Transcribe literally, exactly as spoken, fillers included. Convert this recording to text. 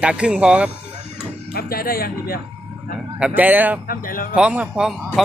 ตักครึ่งพอครับ ทำใจได้ยังทีเบียร์ ทำใจแล้วครับ ทำใจแล้ว พร้อมครับพร้อมพร้อม.